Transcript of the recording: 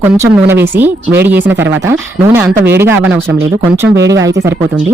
కొంచెం నూనె వేసి వేడి చేసిన తర్వాత నూనె అంత వేడిగా అవ్వనవసరం లేదు, కొంచెం వేడిగా అయితే సరిపోతుంది.